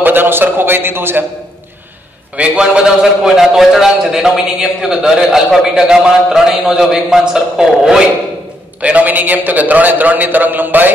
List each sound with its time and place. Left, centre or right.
0.0 s a man's voice: right
2.3 s a man's voice: centre
8.8 s a man's voice: centre